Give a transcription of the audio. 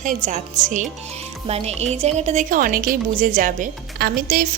যাচ্ছি, মানে এই জায়গাটা দেখে অনেকেই বুঝে যাবে। আমি তো এই